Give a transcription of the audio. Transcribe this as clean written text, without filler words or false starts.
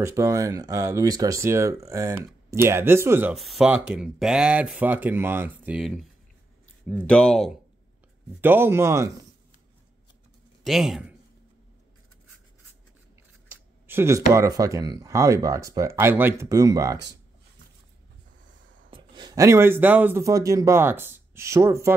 Bowen, Luis Garcia, and yeah, this was a fucking bad fucking month, dude. Dull. Dull month. Damn. Should've just bought a fucking hobby box, but I like the boom box. Anyways, that was the fucking box. Short fucking.